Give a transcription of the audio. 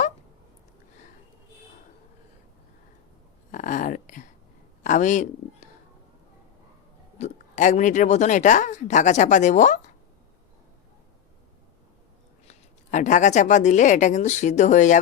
আর আমি 1 মিনিটের মতন এটা ঢাকা চাপা দেব। আর ঢাকা চাপা দিলে এটা কিন্তু সিদ্ধ হয়ে যাবে।